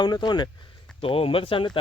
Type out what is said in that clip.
નતો ને તો મરસા નતા.